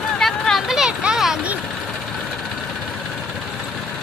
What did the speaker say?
ٹریکٹراں بلیٹا ہیگی۔